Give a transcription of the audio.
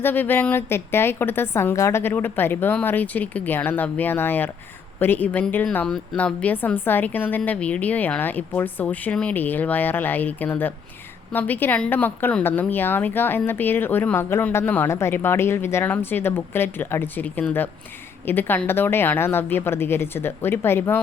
വിവരങ്ങൾ തെറ്റായി കൊടുത്ത സംഘാടകരോട് പരിഭവം അറിയിച്ചിരിക്കുകയാണ് നവ്യ നായർ. ഒരു ഇവന്റിൽ നവ്യ സംസാരിക്കുന്നതിന്റെ വീഡിയോയാണ് ഇപ്പോൾ സോഷ്യൽ മീഡിയയിൽ വൈറലായിരിക്കുന്നത്. നവ്യയ്ക്ക് രണ്ട് മക്കളുണ്ടെന്നും യാമിക എന്ന പേരിൽ ഒരു മകളുണ്ടെന്നുമാണ് പരിപാടിയിൽ വിതരണം ചെയ്ത ബുക്ക്ലെറ്റിൽ അടിച്ചിരിക്കുന്നത്. ഇത് കണ്ടതോടെയാണ് നവ്യ പ്രതികരിച്ചത്. ഒരു പരിഭവം.